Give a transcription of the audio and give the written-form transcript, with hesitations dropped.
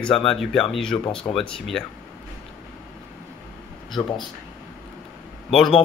L'examen du permis, je pense qu'on va être similaire. Je pense. Bon, je m'en